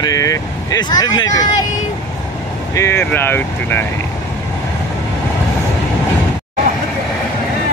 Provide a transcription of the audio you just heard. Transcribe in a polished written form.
अरे ए नहीं तो ए राउत नहीं।